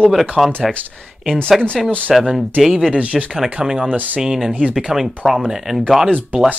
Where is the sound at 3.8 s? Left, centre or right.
Right.